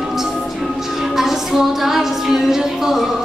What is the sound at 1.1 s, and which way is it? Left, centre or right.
Music, centre.